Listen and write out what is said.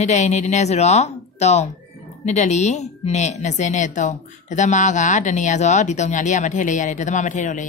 နှစ်တည်းနေတနဲ့ဆိုတော့3 နှစ်တလီ2 23 ဒသမကတနေရာဆိုတော့ဒီ3ညာလေးကမထည့်လဲရတယ်ဒသမမထည့်တော့လဲ။